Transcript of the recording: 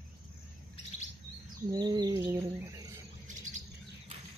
Jay Bajrangbali.